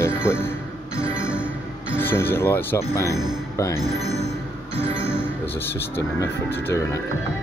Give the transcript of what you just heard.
They're quick. As soon as it lights up, bang, bang. There's a system, a method to doing it.